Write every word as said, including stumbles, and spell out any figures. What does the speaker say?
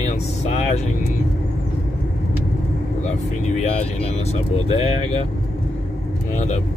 Mensagem da fim de viagem lá nessa bodega. Manda.